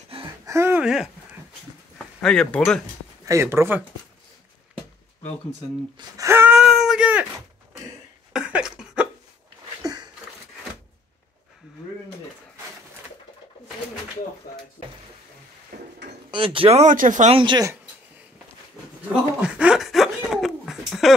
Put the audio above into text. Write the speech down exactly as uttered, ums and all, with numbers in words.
Oh, yeah. Hiya, brother. Hiya, brother. Welcome to... Oh, look at it! You ruined it. It's off. George, I found you.